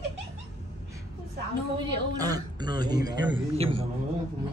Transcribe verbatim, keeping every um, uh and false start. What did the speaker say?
No video. Ah, no, him, him, him.